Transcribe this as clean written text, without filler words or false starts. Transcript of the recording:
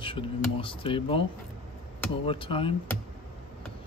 Should be more stable over time.